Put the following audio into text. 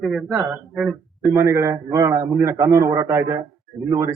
ಅಂತ ಹೇಳಿ. ಅಭಿಮಾನಿಗಳೇ, ನೋಡೋಣ, ಮುಂದಿನ ಕಾನೂನು ಹೋರಾಟ ಇದೆ, ಮುಂದುವರಿ.